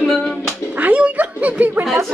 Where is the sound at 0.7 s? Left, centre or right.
Right.